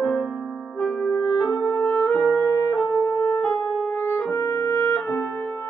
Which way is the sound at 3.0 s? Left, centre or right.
Left.